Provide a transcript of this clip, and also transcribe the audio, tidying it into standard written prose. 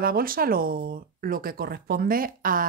Bolsa lo que corresponde a